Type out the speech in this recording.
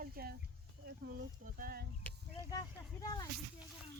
গাছটা সিরা লাগিছে।